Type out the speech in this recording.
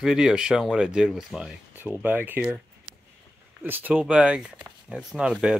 Video showing what I did with my tool bag here. This tool bag, it's not a bad